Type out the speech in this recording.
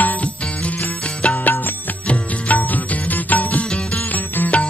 (no speech)